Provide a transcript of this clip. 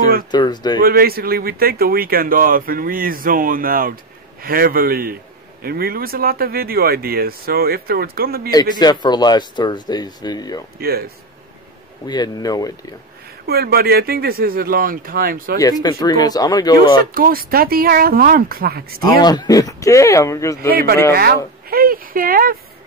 Through Thursday. Well, basically, we take the weekend off and we zone out heavily. And we lose a lot of video ideas. So if there was going to be a video... Except for last Thursday's video. Yes. We had no idea. Well, buddy, I think this is a long time, so I think it's been 3 minutes. I'm gonna go. You should go study your alarm clocks, dear. Okay, I'm gonna go study Hey, buddy, pal. Hey, Chef.